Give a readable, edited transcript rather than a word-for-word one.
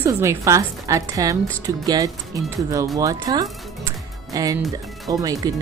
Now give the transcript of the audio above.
This was my first attempt to get into the water, and oh my goodness.